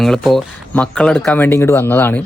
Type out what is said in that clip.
ഞങ്ങളിപ്പോൾ മക്കളെടുക്കാൻ വേണ്ടി ഇങ്ങോട്ട് വന്നതാണ്.